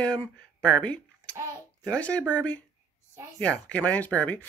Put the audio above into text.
Am Barbie. Did I say Barbie? Yes. Yeah, okay, my name's Barbie.